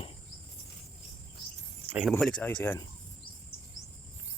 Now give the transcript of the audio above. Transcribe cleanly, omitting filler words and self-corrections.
Ayun na bumalik sa ayos, ayan.